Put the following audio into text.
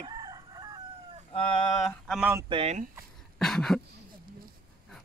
A mountain.